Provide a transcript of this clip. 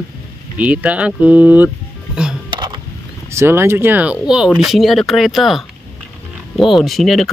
Kita angkut. Selanjutnya, wow, di sini ada kereta. Wow, di sini ada.